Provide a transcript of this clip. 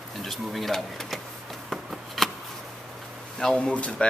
And just moving it out of here. Now we'll move to the back.